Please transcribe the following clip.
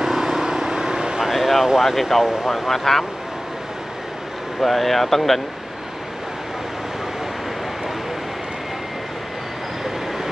Phải qua cây cầu Hoàng Hoa Thám về Tân Định.